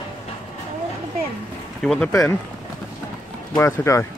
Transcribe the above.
I want the bin. You want the bin? Where to go?